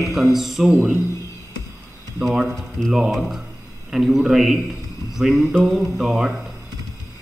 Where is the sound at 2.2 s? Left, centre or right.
Centre.